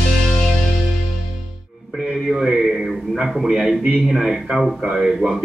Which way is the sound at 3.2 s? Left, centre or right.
Centre.